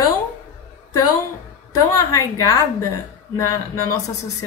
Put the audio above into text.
Tão, tão arraigada na nossa sociedade.